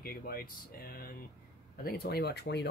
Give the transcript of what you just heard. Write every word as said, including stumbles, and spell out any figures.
Gigabytes, and I think it's only about twenty dollars.